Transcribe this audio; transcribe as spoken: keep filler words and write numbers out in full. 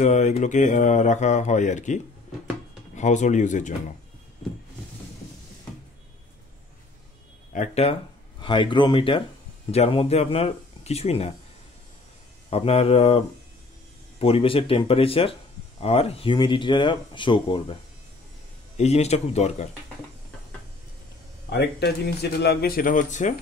এগুলোকে রাখা হয় আর কি হাউস হোল্ড ইউজের জন্য। একটা হাইগ্রোমিটার, যার মধ্যে আপনার কিছুই না, আপনার পরিবেশের টেম্পারেচার আর হিউমিডিটিটা শো করবে। এই জিনিসটা খুব দরকার। আরেকটা জিনিস যেটা লাগবে সেটা হচ্ছে